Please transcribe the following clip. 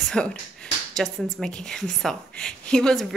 Justin's making himself. He was